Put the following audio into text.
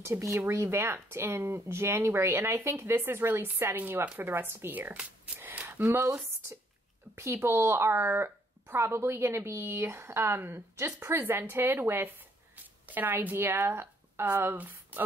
To be revamped in January. And I think this is really setting you up for the rest of the year. Most people are probably going to be just presented with an idea of,